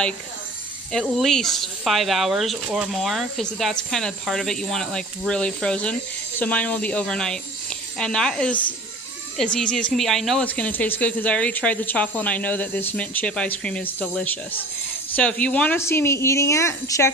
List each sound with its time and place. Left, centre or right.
0.9 s speech: centre